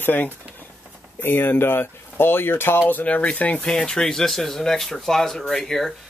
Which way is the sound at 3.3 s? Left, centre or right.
Left.